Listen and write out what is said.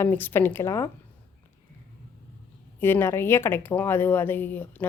Mix பண்ணிக்கலாம். இது நிறைய கிடைக்கும். அது.